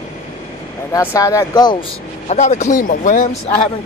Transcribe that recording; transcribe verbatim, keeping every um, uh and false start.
And that's how that goes. I gotta clean my rims. I haven't